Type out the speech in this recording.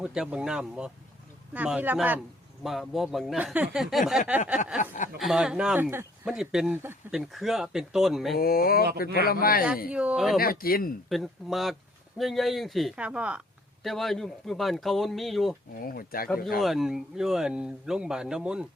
รู้จักบักน้ำบ่ น้ำพิรพัฒน์ มาบ่บักน้ำ หมากน้ำมันสิเป็นเครือเป็นต้นไหม โอ้เป็นผลไม้ จักอยู่ เออ เป็นแนวกิน เป็นหมากใหญ่ๆจังซี่ ค่ะพ่อ แต่ว่าอยู่บ้านเก่ามันมีอยู่ โอ้หูจัก ครับ อยู่ครับ อยู่อันโรงพยาบาลน้ำมนต์